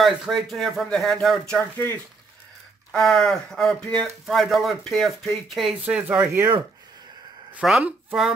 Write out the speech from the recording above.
Guys, Clayton here from the Handheld Junkeez. Our $5 PSP cases are here. From? From